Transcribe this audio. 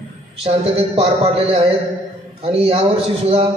शांततेत पार पाडलेले आहेत आणि यावर्षीसुद्धा.